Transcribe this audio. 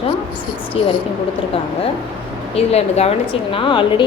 60 வரைக்கும் கொடுத்துருக்காங்க. இதில் கவனிச்சிங்கன்னா ஆல்ரெடி.